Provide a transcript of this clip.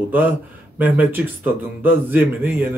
Da Mehmetçik Stadında zemini yeni.